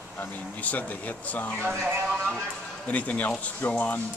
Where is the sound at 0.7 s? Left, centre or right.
Left.